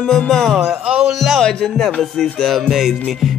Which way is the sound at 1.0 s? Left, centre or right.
Centre.